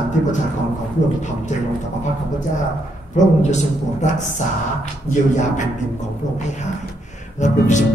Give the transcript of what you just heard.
ที่ประชากรของพระองค์ถ่อมใจลงต่อพระพักตร์ของพระเจ้า พระองค์จะทรงโปรดรักษาเยียวยาแผ่นดินของพระองค์ให้หาย และพระองค์ทรง